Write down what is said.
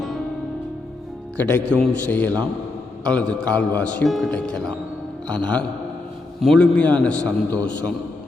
கிடைக்கவும் செய்யலாம் அல்லது கால்வாசியும் கிடைக்கலாம். ஆனால் முழுமையான சந்தோஷம்.